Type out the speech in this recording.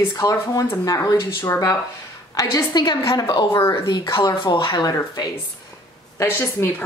These colorful ones, I'm not really too sure about. I just think I'm kind of over the colorful highlighter phase. That's just me.